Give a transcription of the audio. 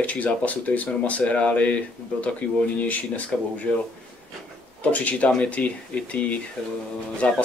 Lehčích zápasů, který jsme doma sehráli, byl takový uvolněnější, dneska bohužel. To přičítám i tý zápas.